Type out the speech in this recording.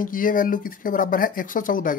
कि ये वैल्यू किसके बराबर है, 114।